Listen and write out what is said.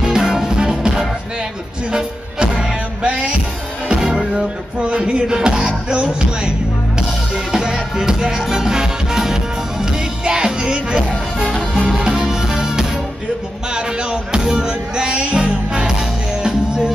Snag a two, bam, bang. Open up the front, hear the back door slam. Did that, did that. Did that, did that. Diplomat don't give a damn.